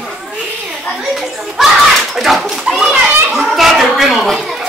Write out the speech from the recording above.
あ、いた。いったてっぺんのお前。